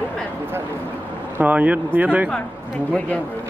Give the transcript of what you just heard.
हाँ ये देख।